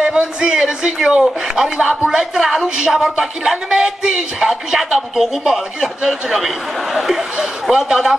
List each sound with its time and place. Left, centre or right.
0.0 s speech: centre
2.3 s speech: centre
4.5 s speech: centre